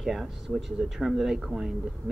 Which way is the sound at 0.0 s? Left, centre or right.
Centre.